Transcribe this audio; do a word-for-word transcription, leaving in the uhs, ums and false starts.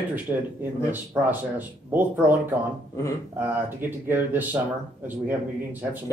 Interested in this process, both pro and con, Mm-hmm. uh, to get together this summer as we have meetings, have some.